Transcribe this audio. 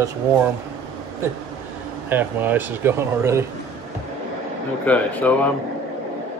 It's warm. Half my ice is gone already. Okay, so I'm